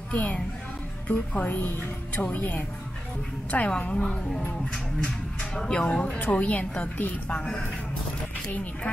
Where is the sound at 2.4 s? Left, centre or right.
Left.